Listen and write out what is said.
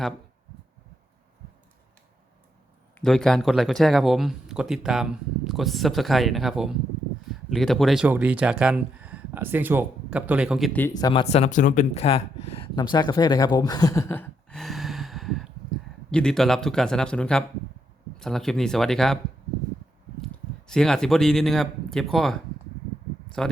ครับ โดยการกดไลค์กดแชร์ครับผม กดติดตาม กด Subscribe นะครับผม หรือแต่ผู้ได้โชคดีจากการเสี่ยงโชคกับตัวเลขของกิตติ สามารถสนับสนุนเป็นค่าน้ำชากาแฟได้ครับผม ยินดีต้อนรับทุกการสนับสนุนครับสำหรับคลิปนี้สวัสดีครับ เสียงอาจสิบ่ดีนิดนึงครับ เจ็บคอ